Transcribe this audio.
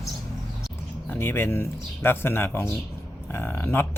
อันนี้เป็นลักษณะของ น็อต